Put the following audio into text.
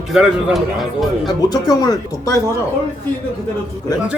기다려주는 사람도 많아서. 아니, 모척형을 덕다에서 하자. 퀄리티는 그대로 두. 그래? 언제?